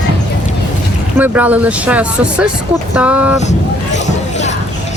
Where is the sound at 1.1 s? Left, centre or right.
Centre.